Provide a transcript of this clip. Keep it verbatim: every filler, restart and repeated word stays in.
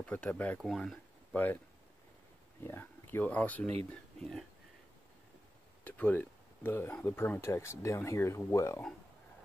Put that back one, but yeah, you'll also need, you know, to put it the the Permatex down here as well.